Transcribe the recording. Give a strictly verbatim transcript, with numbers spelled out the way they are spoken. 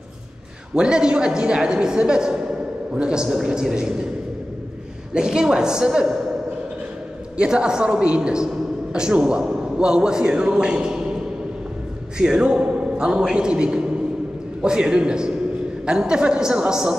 والذي يؤدي إلى عدم الثبات هناك أسباب كثيرة جدا، لكن كاين واحد السبب يتأثر به الناس، أشنو هو؟ وهو فعل المحيط، فعل المحيط بك وفعل الناس. أن التفت الإنسان غصة.